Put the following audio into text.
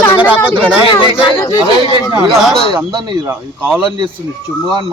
దగ్గర రాకపోతున్నా? అందరినీ కావాలని చేస్తుంది చుమ్ముగా.